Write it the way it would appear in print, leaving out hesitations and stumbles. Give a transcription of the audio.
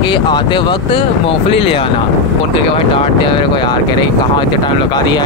कि आते वक्त मूंगफली ले आना। फोन करके भाई डांट दिया मेरे को यार, कह रहे कहाँ इतने टाइम लगा दिया।